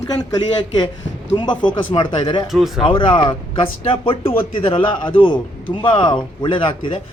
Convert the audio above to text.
ಕುತ್ಕೊಂಡು ಕಲಿಯೋಕ್ಕೆ ತುಂಬ ಫೋಕಸ್ ಮಾಡ್ತಾ ಇದ್ದಾರೆ. True, sir. ಅವರ ಕಷ್ಟಪಟ್ಟು ಓದ್ತಿದಾರಲ್ಲ, ಅದು ತುಂಬ ಒಳ್ಳೇದಾಗ್ತಿದೆ.